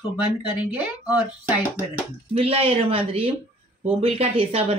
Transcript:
को बंद करेंगे और साइड में रखेंगे। मिल्ला मादिरी बोम्बिल का ठेसा।